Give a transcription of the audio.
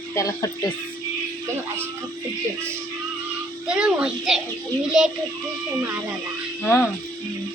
त्याला खट्टूस. त्याला अशी खट्टूस. त्याला माहिती आहे, मी लय खट्टूस आहे मारायला. हां.